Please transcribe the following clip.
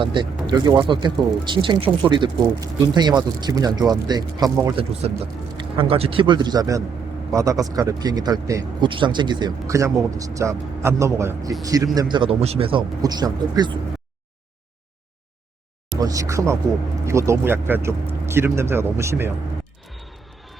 한데 여기 와서 계속 칭챙총 소리 듣고 눈탱이 맞아서 기분이 안 좋았는데 밥 먹을 땐 좋습니다. 한 가지 팁을 드리자면 마다가스카르 비행기 탈 때 고추장 챙기세요. 그냥 먹으면 진짜 안 넘어가요. 이게 기름 냄새가 너무 심해서 고추장 꼭 필수. 이건 시큼하고 이거 너무 약간 좀 기름 냄새가 너무 심해요.